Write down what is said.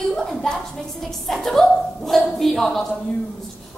And that makes it acceptable? Well, we are not amused.